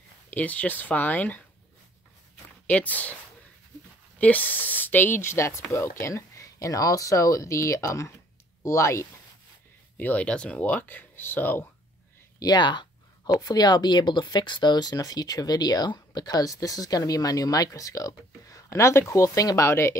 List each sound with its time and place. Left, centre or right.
0.3 s speech: left
2.6 s speech: left
4.2 s speech: left
9.9 s speech: left
12.4 s speech: left
13.3 s speech: left
16.2 s speech: left
19.7 s speech: left